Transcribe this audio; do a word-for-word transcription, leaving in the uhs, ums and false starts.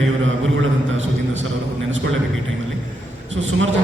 ಇವರ ಗುರುಗಳಾದಂಥ ಸುಧೀಂದ್ರ ಸರ್ ಅವರು ನೆನೆಸ್ಕೊಳ್ಳೇಬೇಕು ಈ ಟೈಮಲ್ಲಿ. ಸೊ ಸುಮಾರು ಜನ.